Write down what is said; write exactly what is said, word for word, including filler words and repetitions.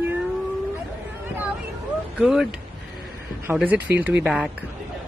Good. How does it feel to be back?